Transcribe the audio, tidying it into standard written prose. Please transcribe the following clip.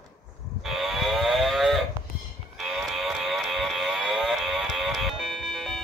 (no speech)